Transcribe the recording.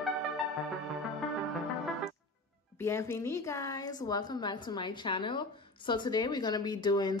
Bienvenue guys, welcome back to my channel. So today we're going to be doing